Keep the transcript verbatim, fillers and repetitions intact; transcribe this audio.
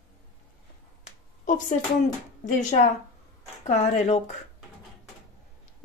Observăm deja că are loc.